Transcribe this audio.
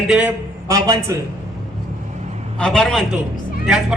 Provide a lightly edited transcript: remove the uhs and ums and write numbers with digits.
बाबांचं आभार मानतो. त्याचप्रमाणे.